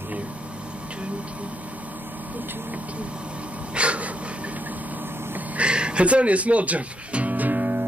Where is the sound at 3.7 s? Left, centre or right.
Right.